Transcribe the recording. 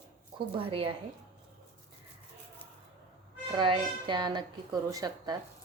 खूप भारी आहे. ट्राय त्या नक्की करू शकतात.